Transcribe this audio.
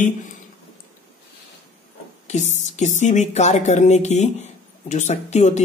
किसी भी कार्य करने की जो शक्ति होती।